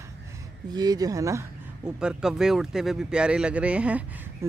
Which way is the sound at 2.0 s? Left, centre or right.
Centre.